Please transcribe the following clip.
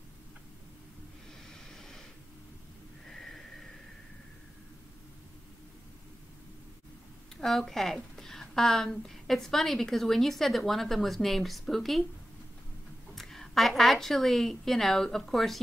Okay. It's funny because when you said that one of them was named Spooky, I actually, of course,